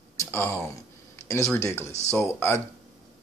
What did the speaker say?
And it's ridiculous. So I